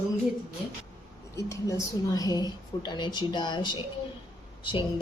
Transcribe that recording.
करून घेतली आहे. इथे लसूण आहे, फुटाण्याची डाळ, शेंगदाणे.